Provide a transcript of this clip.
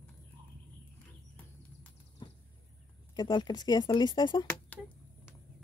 ¿Qué tal? ¿Crees que ya está lista esa? Sí.